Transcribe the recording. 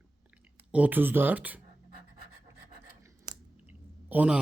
34, 16.